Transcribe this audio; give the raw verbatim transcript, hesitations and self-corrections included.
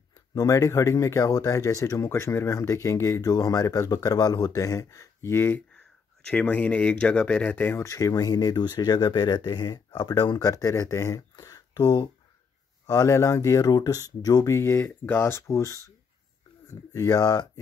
Nomadic herding में क्या होता है, जैसे जम्मू कश्मीर में हम देखेंगे जो हमारे पास बकरवाल होते हैं, ये छः महीने एक जगह पे रहते हैं और छः महीने दूसरी जगह पे रहते हैं, अप डाउन करते रहते हैं। तो all along their roots जो भी ये घास फूस या।